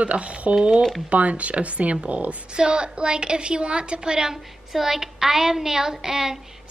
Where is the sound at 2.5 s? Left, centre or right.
Right.